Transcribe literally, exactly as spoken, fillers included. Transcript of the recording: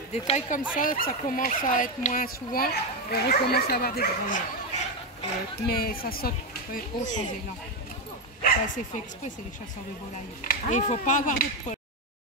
Des tailles comme ça, ça commence à être moins souvent. On recommence à avoir des grandes. Mais ça saute très haut sans élan. Ça, c'est fait exprès, c'est les chasseurs de volailles. Et il ne faut pas avoir de poils.